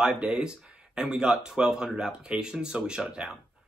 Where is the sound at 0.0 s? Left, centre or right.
Centre.